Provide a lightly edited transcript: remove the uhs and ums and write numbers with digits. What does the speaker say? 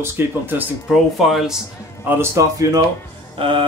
Keep on testing profiles, other stuff, you know.